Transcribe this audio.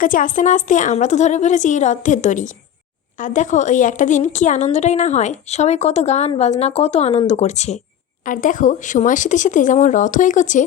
কাছে আসতে না আসতে আমরা তো ধরে ফেলেছি রথের দড়ি। আর দেখো এই একটা দিন কি আনন্দটাই না হয়, সবাই কত গান বাজনা কত আনন্দ করছে। আর দেখো সময়ের সাথে সাথে যেমন রথও এগোচ্ছে।